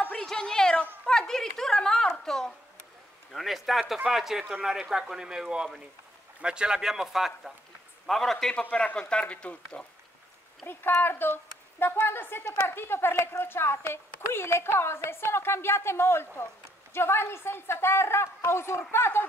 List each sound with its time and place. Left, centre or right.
0.1 s cat: centre
1.0 s a sound: centre
2.2 s a child's voice: centre
10.6 s a woman's voice: left